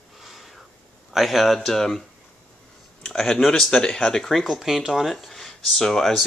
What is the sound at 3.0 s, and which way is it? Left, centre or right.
Speech, centre.